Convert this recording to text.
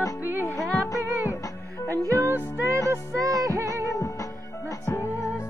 Be happy and you'll stay the same. My tears.